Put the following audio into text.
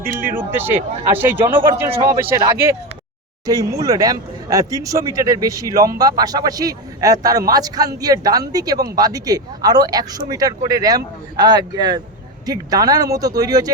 দিল্লির উদ্দেশ্যে। আর সেই জনগর্জন সমাবেশের আগে সেই মূল র্যাম্প 300 মিটারের বেশি লম্বা, পাশাপাশি তার মাঝখান দিয়ে ডান দিক এবং বাঁদিকে আরও 100 মিটার করে র্যাম্প ঠিক ডানার মতো তৈরি হয়েছে।